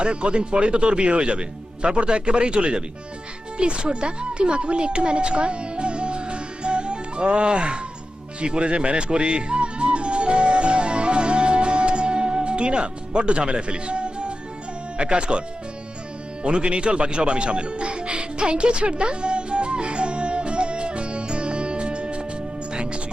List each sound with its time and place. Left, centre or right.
0.0 s speech: right
8.4 s music: right
14.9 s speech: right
16.4 s music: right